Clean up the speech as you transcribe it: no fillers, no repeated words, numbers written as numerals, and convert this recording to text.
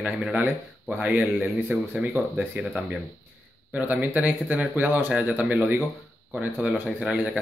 Y minerales, pues ahí el índice glucémico desciende también. Pero también tenéis que tener cuidado, o sea, ya también lo digo, con esto de los adicionales, ya que